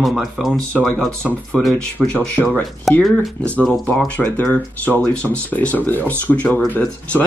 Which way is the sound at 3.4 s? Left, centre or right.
Centre.